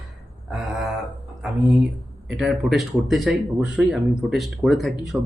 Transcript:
আমি এটার প্রোটেস্ট করতে চাই, অবশ্যই আমি প্রোটেস্ট করে থাকি সব।